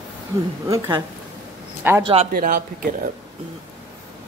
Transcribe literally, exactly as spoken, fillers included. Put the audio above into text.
Okay. I dropped it. I'll pick it up.